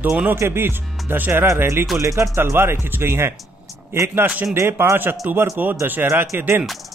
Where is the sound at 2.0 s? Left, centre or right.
Right.